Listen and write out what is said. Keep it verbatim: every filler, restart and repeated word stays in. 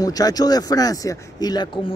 Muchachos de Francia y la comunidad.